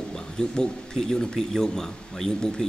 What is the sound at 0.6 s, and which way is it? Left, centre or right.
Speech, centre.